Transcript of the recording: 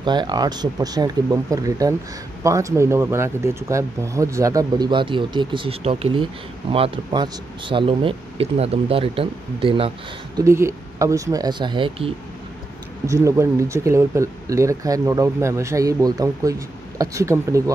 है 800% के bumper return 5 महीनों में बना के दे चुका है। बहुत ज़्यादा बड़ी बात ये होती है किसी स्टॉक के लिए मात्र 5 सालों में इतना दमदार रिटर्न देना। तो देखिए अब इसमें ऐसा है कि जिन लोगों ने नीचे के लेवल पर ले रखा है, नो डाउट मैं हमेशा यही बोलता हूँ कोई अच्छी कंपनी को।